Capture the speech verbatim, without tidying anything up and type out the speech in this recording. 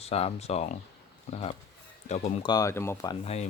สามสองนะครับ เดี๋ยวผมก็จะมาฝันให้